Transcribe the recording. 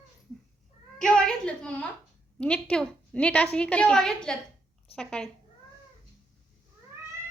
केव्हा घेतल्यात मम्मा? नीट ठेव, नीट अशी ही कर. केव्हा घेतल्यात? सकाळी.